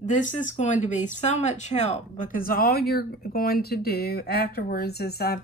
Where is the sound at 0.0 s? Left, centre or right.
Left.